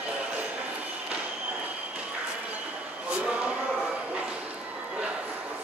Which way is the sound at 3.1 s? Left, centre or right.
Right.